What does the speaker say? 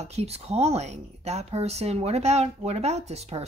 Keeps calling that person. What about this person?